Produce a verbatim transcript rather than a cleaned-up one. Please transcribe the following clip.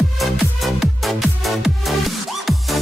(no speech)